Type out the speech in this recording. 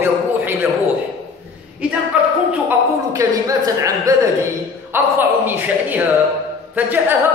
بالروح للروح. إذا قد كنت أقول كلمات عن بلدي أرفع من شأنها، فجاء.